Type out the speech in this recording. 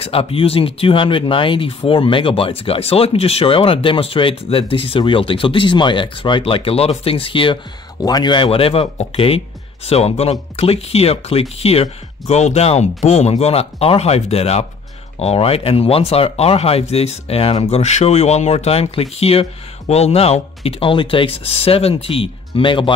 App using 294 megabytes, guys. So let me just show you. I want to demonstrate that this is a real thing. So this is my X, right? Like a lot of things here, OneUI, whatever. Okay. So I'm gonna click here, click here, go down, boom. I'm gonna archive that app. All right. And once I archive this, and I'm gonna show you one more time, click here. Well, now it only takes 70 megabytes.